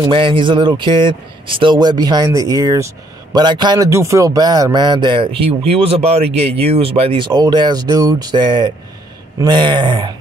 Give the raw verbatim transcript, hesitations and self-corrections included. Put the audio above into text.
Man. He's a little kid, still wet behind the ears. But I kinda do feel bad, man, that he, he was about to get used by these old ass dudes that, man.